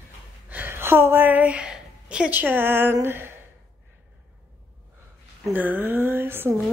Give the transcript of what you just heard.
Hallway, kitchen. Nice.